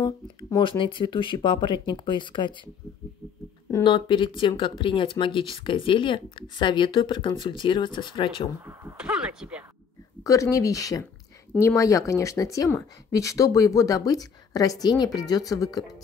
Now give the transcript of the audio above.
Можно и цветущий папоротник поискать. Но перед тем, как принять магическое зелье, советую проконсультироваться с врачом. Корневище. Не моя, конечно, тема, ведь чтобы его добыть, растение придется выкопать.